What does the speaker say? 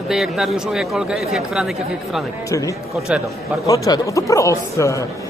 D jak Dariusz, O jak Olga, F jak Franek, F jak Franek. Czyli? Koczedo. Bartłomiej. Koczedo. O, to proste.